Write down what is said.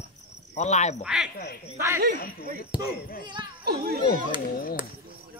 ออนไลน์บ่ โอ้โห